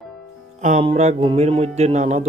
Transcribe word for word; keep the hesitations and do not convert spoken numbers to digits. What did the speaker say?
আমরা ঘুমের মধ্যে নানা।